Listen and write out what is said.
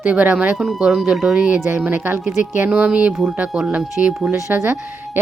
তো এবার আমার এখন গরম জলটাও নিয়ে যাই, মানে কালকে যে কেন আমি এই ভুলটা করলাম সেই ভুলের সাজা।